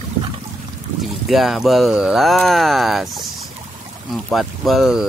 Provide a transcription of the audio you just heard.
13, 14.